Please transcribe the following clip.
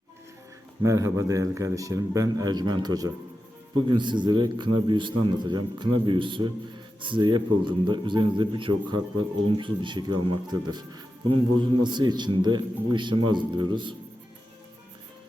Merhaba değerli kardeşlerim, ben Ercüment Hoca. Bugün sizlere kına büyüsünü anlatacağım. Kına büyüsü size yapıldığında üzerinizde birçok haklar olumsuz bir şekilde almaktadır. Bunun bozulması için de bu işlemi hazırlıyoruz.